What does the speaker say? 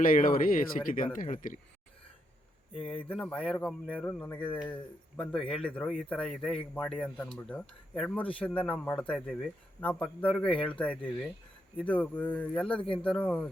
ಒಳ್ಳೆ ಇಳುವರಿ ಸಿಕ್ಕಿದೆ ಅಂತ ಹೇಳ್ತೀರಿ. ಇದನ್ನು ಬಾಯರ್ ಕಂಪ್ನಿಯವರು ನನಗೆ ಬಂದು ಹೇಳಿದರು, ಈ ಥರ ಇದೆ, ಹೀಗೆ ಮಾಡಿ ಅಂತ ಅಂದ್ಬಿಟ್ಟು. 2-3 ವರ್ಷದಿಂದ ನಾವು ಮಾಡ್ತಾಯಿದ್ದೀವಿ. ನಾವು ಪಕ್ಕದವ್ರಿಗೂ ಹೇಳ್ತಾ ಇದ್ದೀವಿ. ಇದು ಎಲ್ಲದಕ್ಕಿಂತನೂ.